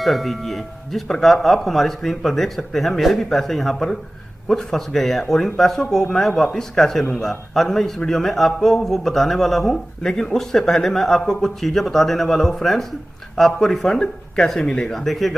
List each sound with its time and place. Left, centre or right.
0.0 s a man's voice: centre